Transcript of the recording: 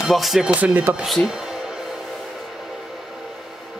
Voir si la console n'est pas pucée.